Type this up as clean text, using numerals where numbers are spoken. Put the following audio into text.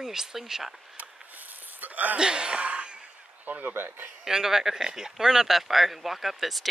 Bring your slingshot. I want to go back. You want to go back? Okay. Yeah. We're not that far. We walk up this